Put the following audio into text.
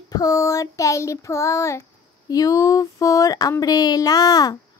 For telephone. U for umbrella.